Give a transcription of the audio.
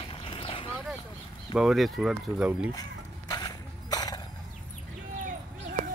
বাউরে সুরাত সুজাউলি।